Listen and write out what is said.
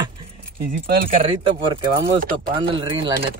Y sí para el carrito porque vamos topando el ring, la neta.